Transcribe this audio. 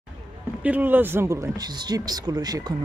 Pílulas Ambulantes de Psicologia Econômica.